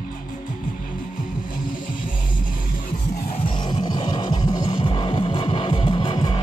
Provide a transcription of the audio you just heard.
(no speech)